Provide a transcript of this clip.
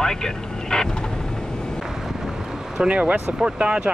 Like it. Tornado west of Fort Dodge,